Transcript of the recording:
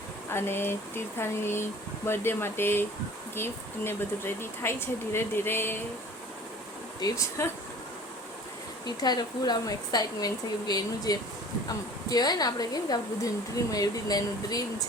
અને તીર્થાની બર્થડે માટે ગિફ્ટ ને બધું રેડી થાય છે ધીરે ધીરે. તીર્થાને ફૂલ આમ એક્સાઇટમેન્ટ છે, કેમ કે એનું જે આમ કહેવાય ને આપણે કેમ કે આપણું બધું ડ્રીમ હોય, એવી રીતના એનું ડ્રીમ છે.